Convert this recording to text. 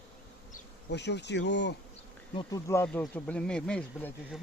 Ось ось цього, ну тут ладно, то, блін, ми ж, блядь, ось.